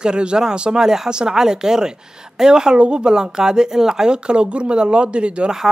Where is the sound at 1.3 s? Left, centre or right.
Centre.